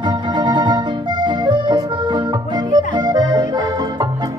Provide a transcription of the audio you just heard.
(no speech)